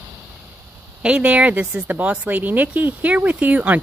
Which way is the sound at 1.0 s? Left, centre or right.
Centre.